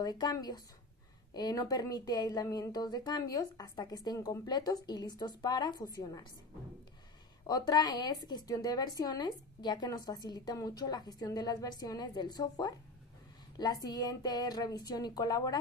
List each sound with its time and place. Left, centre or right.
0.0 s a woman's voice: centre
7.4 s a woman's voice: centre